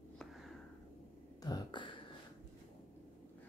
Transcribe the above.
Так.